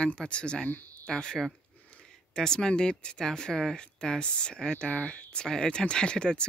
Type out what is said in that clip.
Dankbar zu sein dafür, dass man lebt, dafür, dass da zwei Elternteile dazu.